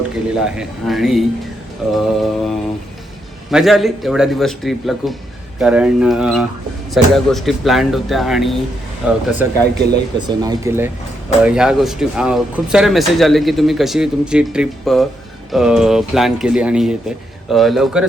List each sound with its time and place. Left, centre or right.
0.3 s speech: centre
9.7 s speech: right
10.2 s speech: centre